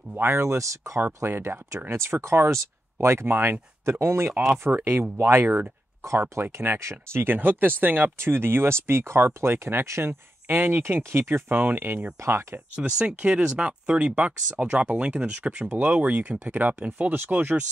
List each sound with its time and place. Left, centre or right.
0.2 s speech: right
1.2 s speech: right
6.0 s speech: right
6.4 s speech: right
11.0 s speech: right
12.2 s speech: right
12.5 s speech: right
17.1 s speech: right